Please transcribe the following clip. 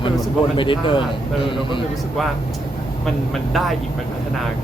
มันรู้สึกว่า วนไปนิดนึง เออเราก็เลยรู้สึกว่ามันได้อีกมันพัฒนา